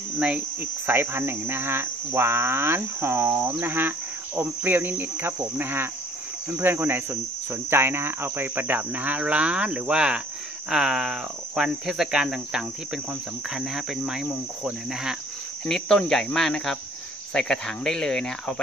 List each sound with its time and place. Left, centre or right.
0.2 s cricket: right
0.8 s cricket: right; by 15.1 s centre
15.7 s speech: centre